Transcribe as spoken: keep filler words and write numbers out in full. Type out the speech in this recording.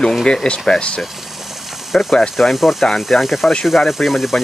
Lunghe e spesse. Per questo è importante anche far asciugare prima di bagnare.